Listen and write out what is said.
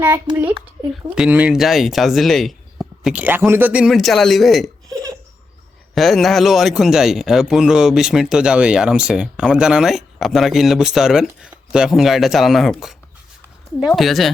1 minute এরকম। 3 minute যাই charge দিলেই। তুই কি এখনই তো 3 মিনিট চালালিবে? হ্যাঁ, না হলেও অনেকক্ষণ যাই, 15-20 মিনিট তো যাবেই আরামসে। আমার জানা নাই, আপনারা কিনলে বুঝতে পারবেন। তো এখন গাড়িটা চালানো হোক, ঠিক আছে।